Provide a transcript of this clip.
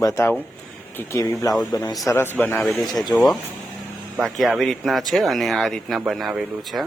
બતાવું કે કેવી બ્લાઉઝ બનાવી, સરસ બનાવેલી છે, જુઓ. બાકી આવી રીતના છે અને આ રીતના બનાવેલું છે.